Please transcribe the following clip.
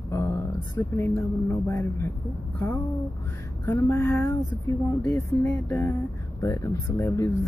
slipping their number to nobody. Like, oh, call, come to my house if you want this and that done. But them celebrities.